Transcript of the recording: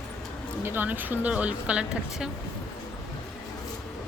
যেটা অনেক সুন্দর অলিভ কালার থাকছে।